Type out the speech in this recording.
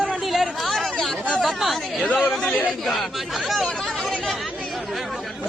ஏதோ ஒரு வண்டியில ஏறுங்கக்கா.